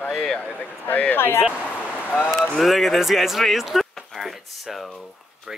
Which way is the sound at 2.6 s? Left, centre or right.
Centre.